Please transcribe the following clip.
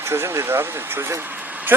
Çözüm dedi abicim, çözüm.